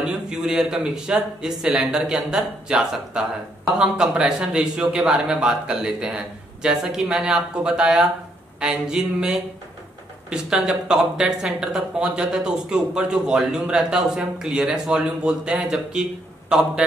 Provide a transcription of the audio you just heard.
Volume fuel air का mixture इस cylinder के अंदर जा सकता है। अब हम कंप्रेशन रेशियो के बारे में बात कर लेते हैं। जैसा कि मैंने आपको बताया, इंजन में पिस्टन जब top dead centre तक पहुंच जाता है तो उसके ऊपर जो वॉल्यूम रहता है उसे हम क्लियरेंस वॉल्यूम बोलते हैं, जबकि टॉप डेड